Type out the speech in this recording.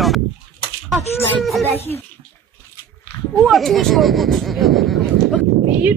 Wowɔ tools wɔ boot. Meyi.